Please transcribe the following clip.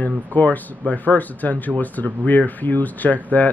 And of course, my first attention was to the rear fuse. Check that.